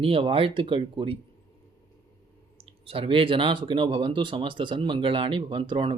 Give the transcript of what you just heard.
இனிய வாழ்த்துக்கள் கூறி, சர்வே ஜனா சுகினோ பவந்து, சமஸ்த சன்மங்களாணி பவந்த்ரோண.